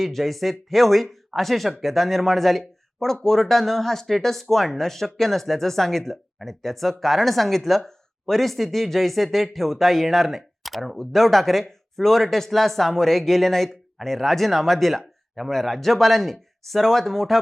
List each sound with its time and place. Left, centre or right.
0.0 s speech: centre